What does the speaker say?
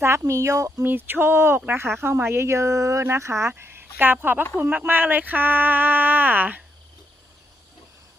ทรัพย์มีโชคนะคะ เข้ามาเยอะๆนะคะกราบขอบพระคุณมากๆเลยค่ะ